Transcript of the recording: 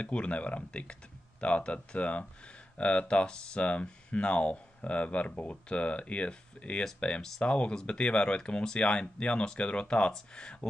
Nekur nevaram tikt. Tātad tas nav varbūt iespējams stāvoklis, bet ievērojiet, ka mums jānoskaidro tāds.